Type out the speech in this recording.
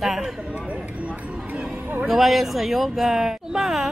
Gawa yan sa yoga. Ma.